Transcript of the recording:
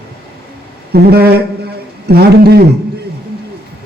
നമ്മുടെ നാടിന്റെയും.